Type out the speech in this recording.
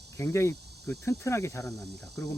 굉장히 튼튼하게 자라납니다. 그리고